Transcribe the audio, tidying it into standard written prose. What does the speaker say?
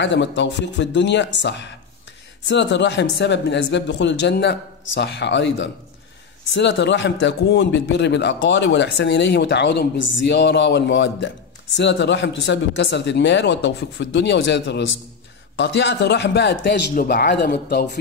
عدم التوفيق في الدنيا، صح. صلة الرحم سبب من أسباب دخول الجنة، صح أيضا. صلة الرحم تكون بالبر بالأقارب والإحسان إليه وتعاونهم بالزيارة والمودة. صلة الرحم تسبب كثرة المال والتوفيق في الدنيا وزيادة الرزق. قطيعة الرحم بقى تجلب عدم التوفيق.